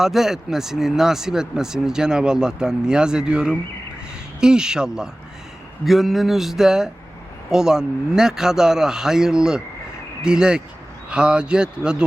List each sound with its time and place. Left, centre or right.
0.0 s speech: centre